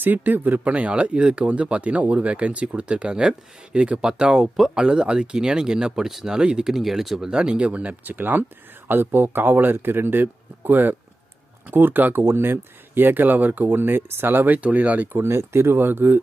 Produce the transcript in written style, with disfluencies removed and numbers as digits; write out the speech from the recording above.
சீட்டு விற்பனையாளர் இதுக்கு வந்து பார்த்தீங்கன்னா ஒரு வேகன்சி கொடுத்துருக்காங்க. இதுக்கு 10ஆம் வகுப்பு அல்லது அதுக்கு இணையாக நீங்கள் என்ன படிச்சிருந்தாலும் இதுக்கு நீங்கள் எலிஜிபிள் தான், நீங்கள் விண்ணப்பிச்சுக்கலாம். அது போக காவலருக்கு 2, கூர்க்காக்கு 1, ஏகலவருக்கு 1, சலவை தொழிலாளிக்கு 1, திருவகு.